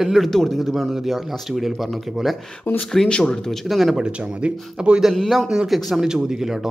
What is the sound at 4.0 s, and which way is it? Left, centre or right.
Speech, right.